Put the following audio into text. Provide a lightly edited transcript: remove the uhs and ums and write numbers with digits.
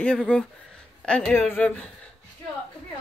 Here we go. Into our room. Stuart, come here.